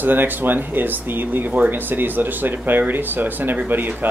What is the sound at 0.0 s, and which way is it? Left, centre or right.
Speech, right.